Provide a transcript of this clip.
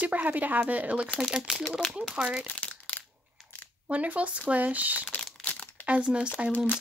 Super happy to have it. It looks like a cute little pink heart. Wonderful squish, as most iBlooms